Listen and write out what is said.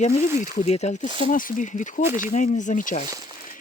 Я не люблю відходити, але ти сама собі відходиш і навіть не замічаєш.